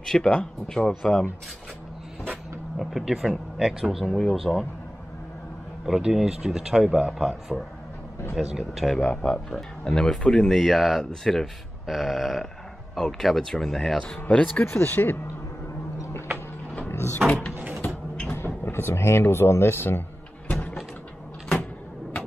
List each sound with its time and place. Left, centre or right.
0.0 s speech: centre
2.8 s speech: centre
5.9 s speech: centre
9.0 s speech: centre
9.3 s speech: centre
14.3 s speech: centre
14.6 s speech: left
16.9 s door: left
18.3 s vehicle: left